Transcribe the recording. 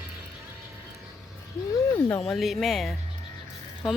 ดอกมะลิแม่